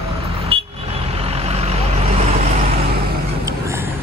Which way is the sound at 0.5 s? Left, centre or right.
Centre.